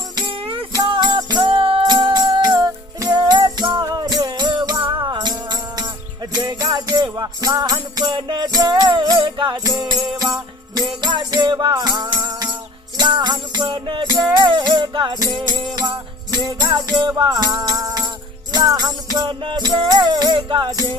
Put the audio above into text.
साफ रे सारवा. देगा देवा लहानपण देगा देवा, देगा देवा लहानपण देगा देवा, देगा देवा लहानपण देगा.